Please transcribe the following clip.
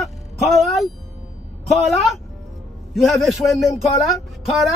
Carla? Carla? You have a friend named Carla? Carla?